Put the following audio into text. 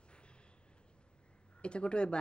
එතකොට ඔය.